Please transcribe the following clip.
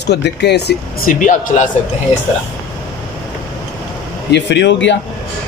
इसको धक्के से भी आप चला सकते हैं इस तरह। ये फ्री हो गया।